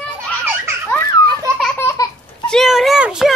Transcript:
Shoot him! Shoot!